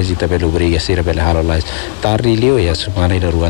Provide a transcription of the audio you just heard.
Ita bele obriga sira bele halo lalais. Tarde liu iha semana ida rua.